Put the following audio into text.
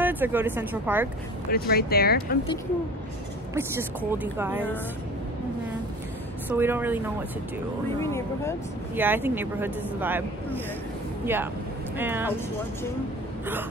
Or go to Central Park, but it's right there. I'm thinking it's just cold, you guys. Yeah. So we don't really know what to do. Maybe neighborhoods? Yeah, I think neighborhoods is the vibe. Okay. Yeah. And house watching.